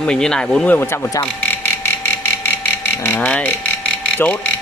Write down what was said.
Mình như này 40 100 100. Đấy, chốt.